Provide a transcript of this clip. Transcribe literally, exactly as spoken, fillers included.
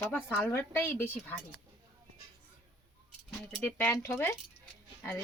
বাবা, সালোয়ারটাই বেশি ভারী। এটা দিয়ে প্যান্ট হবে। আর।